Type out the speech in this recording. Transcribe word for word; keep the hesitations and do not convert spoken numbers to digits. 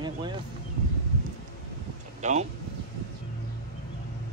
It with. I don't.